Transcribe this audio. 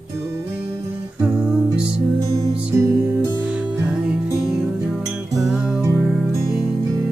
Drawing me closer to you, I feel your power in you.